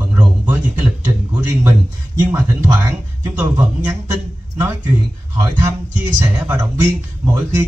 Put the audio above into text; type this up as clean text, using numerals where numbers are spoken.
Bận rộn với những cái lịch trình của riêng mình, nhưng mà thỉnh thoảng chúng tôi vẫn nhắn tin, nói chuyện, hỏi thăm, chia sẻ và động viên mỗi khi.